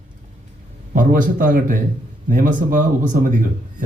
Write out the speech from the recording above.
മറുവശത്താകട്ടെ നിയമസഭാ ഉപസമിതികൾ.